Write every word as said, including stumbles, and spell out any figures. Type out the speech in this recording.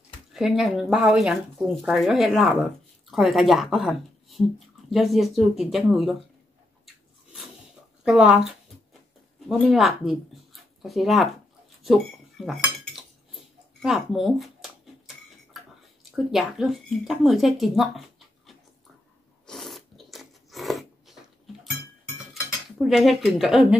เห็นอย่างบ้าวอีหยังกุ้งไก่แล้วเฮ็ดลาบแบบข่อยก็อยากก็ค่ะ เดี๋ยวสิสู้กินจักมื้ออยู่ แต่ว่า บ่มีลาบดิบ ก็สิลาบสุกล่ะ ลาบหมู คืออยากอยู่จักมื้อสิกินเนาะ ผู้ใดเฮ็ดกินก็เอิ้น